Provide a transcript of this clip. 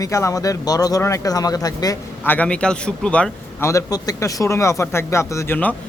আগামীকাল আমাদের বড় ধরনের একটা ধামাকা থাকবে। আগামীকাল শুক্রবার আমাদের প্রত্যেকটা শোরুমে অফার থাকবে আপনাদের জন্য।